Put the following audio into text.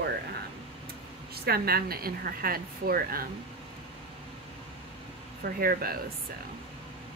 She's got a magnet in her head for hair bows, so.